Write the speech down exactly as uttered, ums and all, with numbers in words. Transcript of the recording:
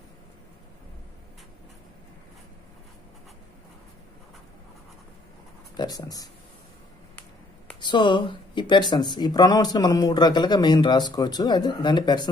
Persons. So ఈ persons, ఈ ప్రొనౌన్స్ని మనం మూడు రకాలుగా మెయిన్ రాసుకోవచ్చు. అదే దాన్ని పర్సన్స్.